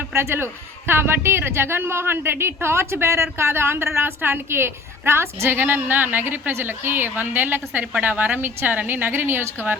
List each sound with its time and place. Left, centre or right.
0.1 s a man's voice: right
5.5 s a woman's voice: right